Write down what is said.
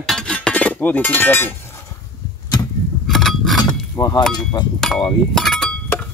Tudo em tudo perto. Uma raiz do pau ali.